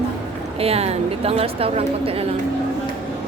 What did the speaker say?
Ayan, dito ang restaurant, konti na lang.